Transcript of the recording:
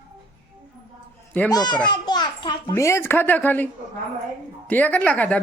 એમ ન કરાય. બે જ ખાધા ખાલી? તે કેટલા ખાધા?